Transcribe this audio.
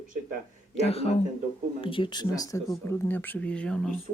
Czyta, jak ma ten dokument gdzie 13 grudnia przywieziono.